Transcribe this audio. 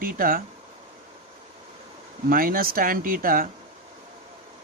Theta minus tan theta.